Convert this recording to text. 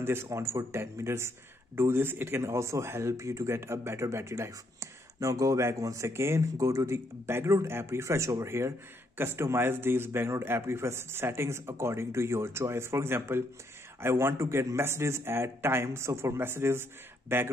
This on for 10 minutes. Do this, it can also help you to get a better battery life. Now go back once again, go to the background app refresh over here, customize these background app refresh settings according to your choice. For example, I want to get messages at time, so for messages, background